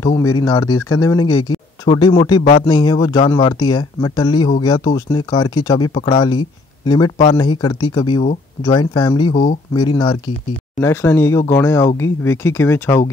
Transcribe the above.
हो मेरी नार दी। इसके अंदर मीनिंग है कि छोटी मोटी बात नहीं है, वो जान मारती है। मैं टल्ली हो गया तो उसने कार की चाबी पकड़ा ली, लिमिट पार नहीं करती कभी वो, जॉइंट फैमिली हो मेरी नार की। नेक्स्ट लाइन ये कि वो ਗਾਉਣੇ ਆਊਗੀ, ਵੇਖੀਂ ਕਿਵੇਂ ਛਾਊਗੀ।